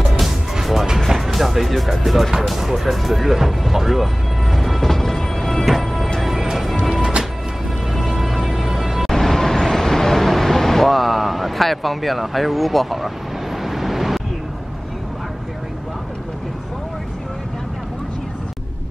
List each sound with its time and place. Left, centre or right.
0.2 s music: centre
6.8 s music: centre
7.9 s music: centre
9.1 s vehicle: centre
13.7 s waves: centre